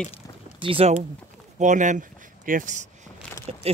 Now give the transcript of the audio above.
These are 1M gifts.